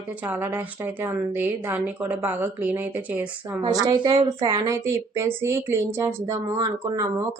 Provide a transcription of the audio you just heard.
అయితే చాలా డస్ట్ అయితే ఉంది. దాన్ని కూడా బాగా క్లీన్ అయితే చేస్తాము. ఫస్ట్ అయితే ఫ్యాన్ అయితే ఇప్పేసి క్లీన్ చేద్దాము అనుకున్నాము.